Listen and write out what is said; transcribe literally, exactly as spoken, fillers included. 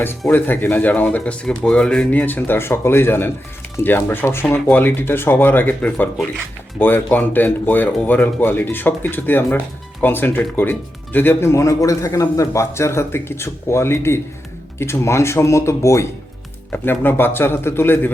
করে থাকি না। যারা আমাদের কাছ থেকে বই অলরেডি নিয়েছেন, তারা সকলেই জানেন যে আমরা সবসময় কোয়ালিটিটা সবার আগে প্রেফার করি। বইয়ের কন্টেন্ট, বইয়ের ওভারঅল কোয়ালিটি, সব কিছুতেই আমরা কনসেন্ট্রেট করি। যদি আপনি মনে করে থাকেন আপনার বাচ্চার হাতে কিছু কোয়ালিটি, কিছু মানসম্মত বই আপনি আপনার বাচ্চার হাতে তুলে দিবেন।